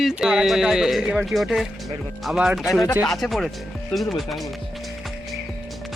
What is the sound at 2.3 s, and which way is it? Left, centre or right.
Speech, centre.